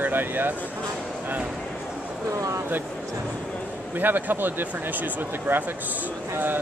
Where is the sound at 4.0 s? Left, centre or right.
Right.